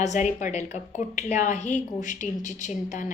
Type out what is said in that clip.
आजारी पडेल का, कुठल्याही गोष्टींची चिंता नाही.